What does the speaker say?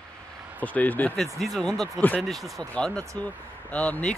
Verstehe ich nicht. Ich habe jetzt nie so hundertprozentig das Vertrauen dazu.